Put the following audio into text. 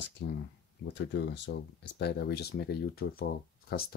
Asking what to do. So it's better we just make a YouTube for custom.